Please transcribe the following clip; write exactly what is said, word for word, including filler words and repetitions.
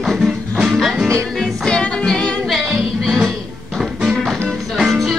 I need a little sympathy, baby. So it's too.